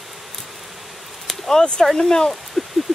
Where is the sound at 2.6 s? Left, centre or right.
Centre.